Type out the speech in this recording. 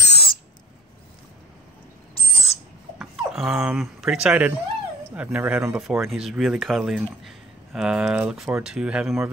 Pretty excited. I've never had one before, and he's really cuddly, and I look forward to having more.